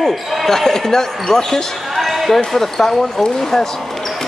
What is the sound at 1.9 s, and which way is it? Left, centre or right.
Basketball bounce, centre.